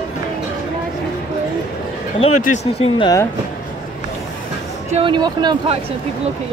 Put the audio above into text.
Another Disney thing there. Do you know when you're walking down parks and people look at you?